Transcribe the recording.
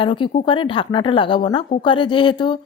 কেন কি কুকারে ঢাকনাটা লাগাবো না, কুকারে যেহেতু।